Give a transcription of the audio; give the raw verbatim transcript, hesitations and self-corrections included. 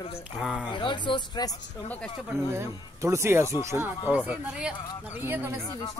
Ah. Also stress, ரொம்ப கஷ்டப்படுறது. Tulsi as usual. ஆ, துளசி நிறைய நிறைய துளசி. விஷ்ணு.